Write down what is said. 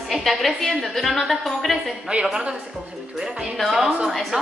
Está creciendo, ¿tú no notas cómo crece? No, yo lo que noto es como si me estuviera cayendo. No, eso.